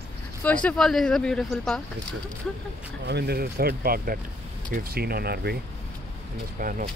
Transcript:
First of all, this is a beautiful park. I mean, this is the third park that we have seen on our way in the span of